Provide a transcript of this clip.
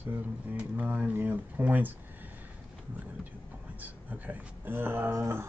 7, 8, 9. Yeah, the points. I'm not going to do the points. Okay.